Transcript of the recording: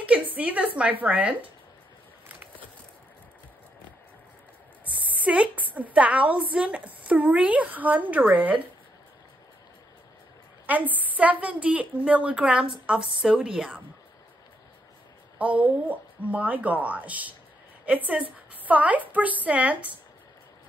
You can see this, my friend. 6,370 milligrams of sodium. Oh my gosh. It says 5%